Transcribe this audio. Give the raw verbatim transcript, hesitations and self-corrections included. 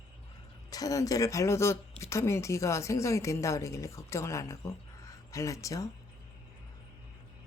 차단제를 발라도 비타민 D가 생성이 된다 그러길래 걱정을 안 하고 발랐죠.